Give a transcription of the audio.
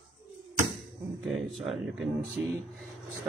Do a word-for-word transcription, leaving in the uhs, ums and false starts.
Okay, so as you can see,